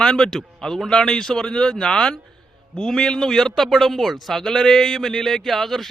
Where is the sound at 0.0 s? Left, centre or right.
Centre.